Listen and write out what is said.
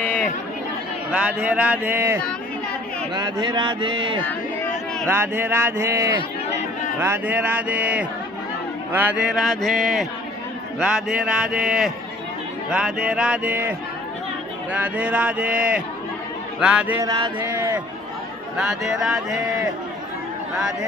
Radhe Radhe Radhe Radhe Radhe Radhe Radhe Radhe Radhe Radhe Radhe Radhe Radhe Radhe Radhe Radhe Radhe Radhe Radhe Radhe.